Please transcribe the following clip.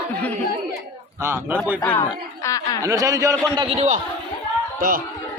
ആ, നിങ്ങൾ പോയി പോരുന്ന. അന്വേഷണം ചോളെ കൊണ്ടാക്കിട്ട് വാ കേട്ടോ.